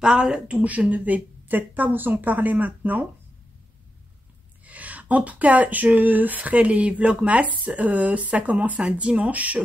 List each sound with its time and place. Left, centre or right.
0.0 s speech: centre; by 3.1 s right
4.6 s speech: right